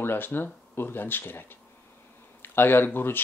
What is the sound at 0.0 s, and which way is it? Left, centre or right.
Speech, left.